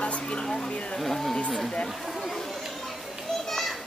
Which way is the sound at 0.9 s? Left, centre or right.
Centre.